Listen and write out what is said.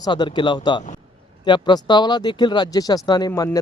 सादर केला होता. त्या प्रस्तावाला देखील राज्य शासनाने मान्यता.